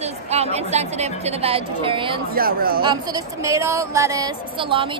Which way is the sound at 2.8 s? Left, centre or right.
Centre.